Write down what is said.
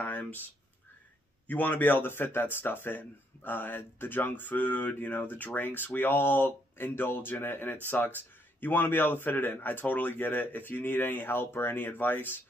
Times you want to be able to fit that stuff in. The junk food, you know, the drinks, we all indulge in it and it sucks. You want to be able to fit it in. I totally get it. If you need any help or any advice,